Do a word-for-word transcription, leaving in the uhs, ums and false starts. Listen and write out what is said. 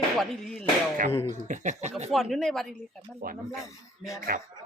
ฟ้อนอีหลีแล้ว ครับ ก็ฟ้อนอยู่ในวัดอีหลีค่ะมัน ฟ้อน น้ำลายแม่น ครับ